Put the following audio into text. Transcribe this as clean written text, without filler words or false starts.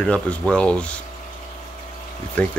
Up as well as you think.